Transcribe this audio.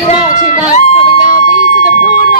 Marching bands coming now. These are the Broadway.